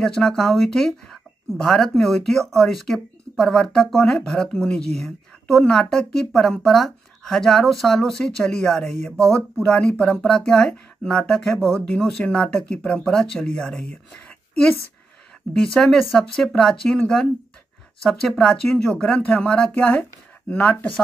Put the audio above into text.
रचना कहाँ हुई थी? भारत में हुई थी और इसके प्रवर्तक कौन है? भरत मुनि जी हैं। तो नाटक की परंपरा हजारों सालों से चली आ रही है। बहुत पुरानी परंपरा क्या है? नाटक है। बहुत दिनों से नाटक की परंपरा चली आ रही है। इस विषय में सबसे प्राचीन जो ग्रंथ है हमारा क्या है?